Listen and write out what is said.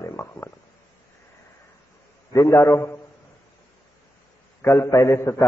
मोहम्मद। दीनदारों, कल पहले सतह।